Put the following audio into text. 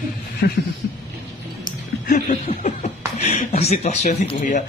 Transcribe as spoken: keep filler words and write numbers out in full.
Ang sitwasyon ni Kuya.